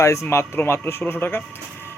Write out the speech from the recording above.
Price মাত্র মাত্র 1600 টাকা।